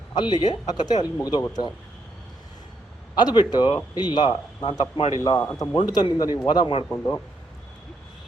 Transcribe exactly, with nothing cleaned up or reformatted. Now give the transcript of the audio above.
ಅಲ್ಲಿಗೆ ಆ ಕತೆ ಅಲ್ಲಿ ಮುಗ್ದೋಗುತ್ತೆ. ಅದು ಬಿಟ್ಟು ಇಲ್ಲ, ನಾನು ತಪ್ಪು ಮಾಡಿಲ್ಲ ಅಂತ ಮೊಂಡುತನದಿಂದ ನೀವು ವಾದ ಮಾಡಿಕೊಂಡು.